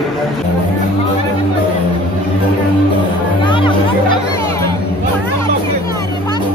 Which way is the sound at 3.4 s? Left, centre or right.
Centre.